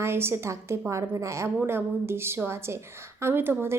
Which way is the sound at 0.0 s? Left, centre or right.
Right.